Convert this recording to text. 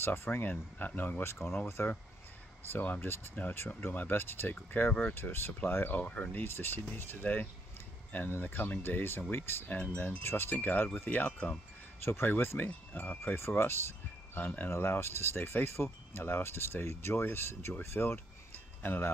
Suffering and not knowing what's going on with her. So I'm just doing my best to take good care of her, to supply all her needs that she needs today and in the coming days and weeks, and then trusting God with the outcome. So pray with me, pray for us, and allow us to stay faithful, allow us to stay joyous and joy-filled, and allow